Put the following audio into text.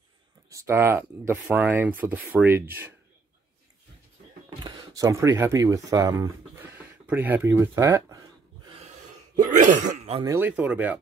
Start the frame for the fridge. So I'm pretty happy with that. I nearly thought about